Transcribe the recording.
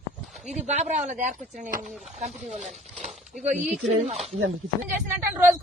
ఇది బాబురావుల దేరకొచ్చిన నేను మీరు కంపెనీ వాళ్ళని. ఇగో ఈ చేసినట్టు రోజు.